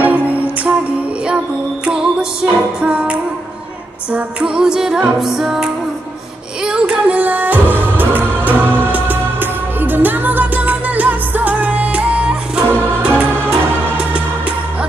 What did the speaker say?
Baby, 자기 여보 보고 싶어. 다 부질없어. You got me like 이건 아무 감정 없는 love story.